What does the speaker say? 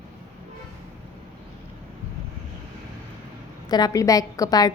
तर आपली back part.